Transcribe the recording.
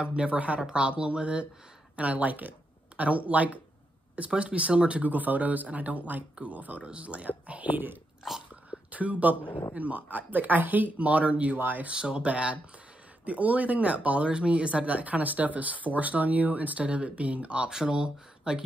I've never had a problem with it, and I like it. I don't like, it's supposed to be similar to Google Photos, and I don't like Google Photos layout. I hate it. Too bubbly. And I hate modern UI so bad. The only thing that bothers me is that that kind of stuff is forced on you instead of it being optional. Like,